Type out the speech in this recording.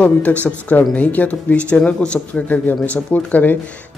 अभी तक सब्सक्राइब नहीं किया तो प्लीज़ चैनल को सब्सक्राइब करके हमें सपोर्ट करें।